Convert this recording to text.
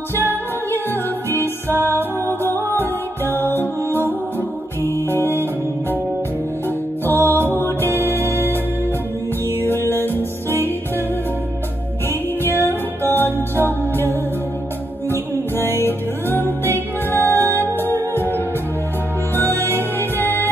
Trắng như vì sao gối đầu ngủ yên. Phố đêm nhiều lần suy tư, ghi nhớ còn trong đời những ngày thương tích lớn. Mây đêm.